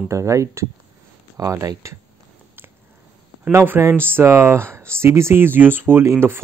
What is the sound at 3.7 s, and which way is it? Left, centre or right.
Speech, right.